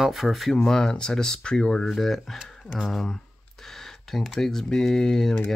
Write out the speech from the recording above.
Out for a few months. I just pre-ordered it. Tank Bigsby, and we